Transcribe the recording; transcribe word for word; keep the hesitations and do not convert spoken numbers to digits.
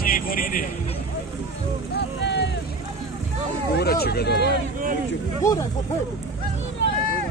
Borine. Gurat će ga dole. Guraj po petu.